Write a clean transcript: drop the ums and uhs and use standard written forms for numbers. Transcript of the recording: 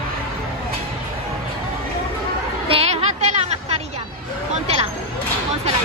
Déjate la mascarilla. Póntela. Póntela.